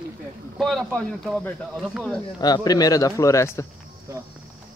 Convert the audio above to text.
Qual era a página que estava aberta? A da floresta. A primeira da floresta. Tá.